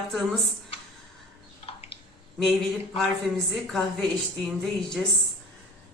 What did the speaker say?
Yaptığımız meyveli parfemizi kahve eşliğinde yiyeceğiz.